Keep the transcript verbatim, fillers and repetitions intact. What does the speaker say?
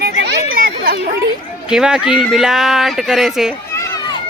કેવા કિલ બિલાટ કરે છે.